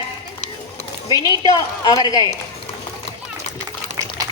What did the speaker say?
Benito அவர்கள்.